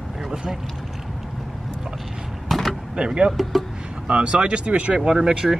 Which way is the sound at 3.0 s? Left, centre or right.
Right.